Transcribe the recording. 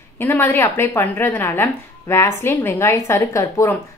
இந்த மாதிரி அப்ளை பண்ணுறதுனால வாஸ்லின், வெங்காய சாறு, கற்பூரம்.